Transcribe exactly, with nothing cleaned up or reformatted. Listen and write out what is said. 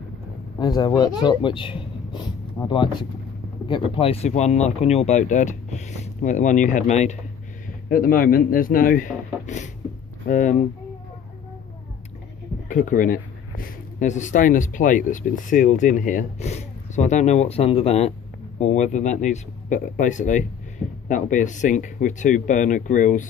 There's our worktop, which I'd like to get replaced with one like on your boat, Dad, like the one you had made. At the moment there's no um, cooker in it. There's a stainless plate that's been sealed in here, so I don't know what's under that or whether that needs, but basically that'll be a sink with two burner grills.